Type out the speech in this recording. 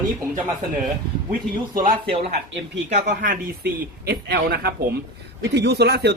วันนี้ผมจะมาเสนอวิทยุโซลาร์เซลล์รหัส MP995DC SL นะครับผมวิทยุโซลาร์เซลล์